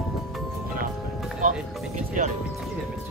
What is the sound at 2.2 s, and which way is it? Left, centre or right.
Speech, right.